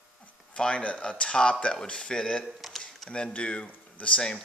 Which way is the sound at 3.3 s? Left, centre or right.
Left.